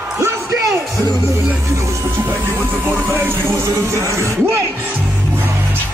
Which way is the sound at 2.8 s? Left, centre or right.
Right.